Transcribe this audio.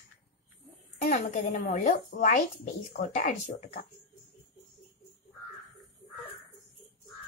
നമുക്കിതിന് മുകളിൽ white base coat അടിച്ചു കൊടുക്കാം.